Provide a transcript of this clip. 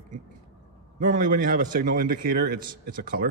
Normally when you have a signal indicator, it's a color.